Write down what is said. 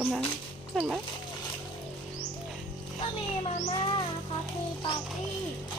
กำลังเห็นไหม ก็มีมาม่าครับมีปาร์ตี้